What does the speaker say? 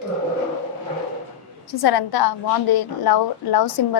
చూసారు ఎంత బాగుంది లవ్ సింబల్.